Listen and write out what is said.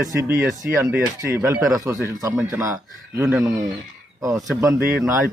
CBSC and ST welfare association సంబంధించిన union సిబ్బంది, నాయకులు.